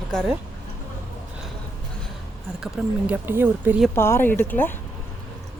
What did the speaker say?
இருக்கார். அதுக்கப்புறம் இங்கே அப்படியே ஒரு பெரிய பாறை இடுக்கில்.